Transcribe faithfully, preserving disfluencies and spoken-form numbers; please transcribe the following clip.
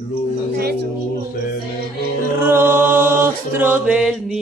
Luz en el rostro del niño.